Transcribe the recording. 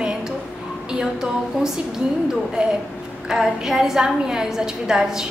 E eu estou conseguindo realizar minhas atividades.